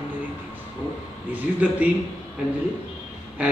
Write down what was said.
Things. So this is the theme, Anjali.